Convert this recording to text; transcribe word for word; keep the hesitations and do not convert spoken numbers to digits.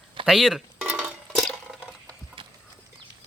தயிர்.